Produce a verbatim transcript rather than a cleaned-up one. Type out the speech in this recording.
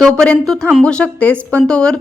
तोपर्यंत तू थांबू शकतेस, पण तोवर.